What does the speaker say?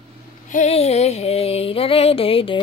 Hey, hey, hey, da, da, da, da.